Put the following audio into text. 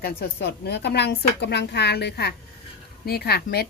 กันสดๆ เนื้อกำลังสุกกำลังทานเลยค่ะ นี่ค่ะ เม็ด